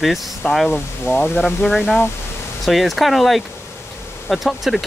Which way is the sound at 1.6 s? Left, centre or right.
Centre.